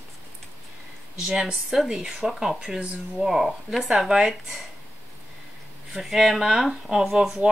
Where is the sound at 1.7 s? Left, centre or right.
Centre.